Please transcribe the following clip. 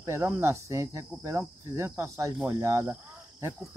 Recuperamos nascente, recuperamos, fizemos passagem molhada, recuperamos.